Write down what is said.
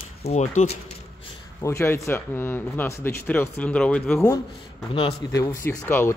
Вот, тут, получается, в нас іде чотирьохциліндровий двигун, в нас іде у всіх скаут.